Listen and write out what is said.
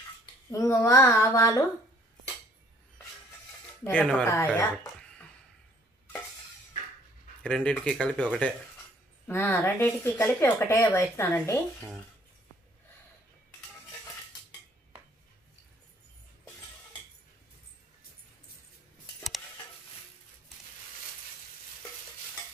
ఇంగువ, ఆవాలు, మిరపకాయ రెండింటికి కలిపి ఒకటే. రెండింటికి కలిపి ఒకటే వేస్తున్నానండి.